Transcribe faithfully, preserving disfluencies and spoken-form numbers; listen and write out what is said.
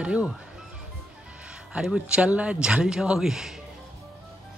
रहे हो? अरे वो चल रहा है, जल जाओगे।